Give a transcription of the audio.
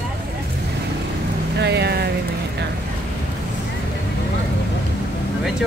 Allá vienen.